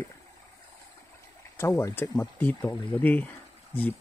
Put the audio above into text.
周圍植物跌落嚟嗰啲葉。